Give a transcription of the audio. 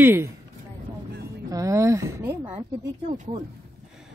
ນີ້ໝານກິນອີກຈຸ້ງພຸ້ນ.